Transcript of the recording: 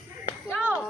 Go.